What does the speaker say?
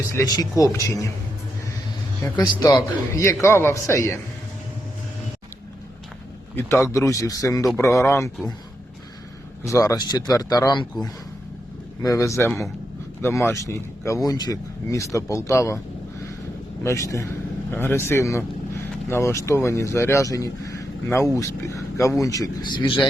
Лящі копчені. Якось так. Є кава, все є. І так, друзі, всім доброго ранку. Зараз четверта ранку. Ми веземо домашній кавунчик в місто Полтава. Бачите, агресивно налаштовані, заряжені на успіх. Кавунчик свіженький.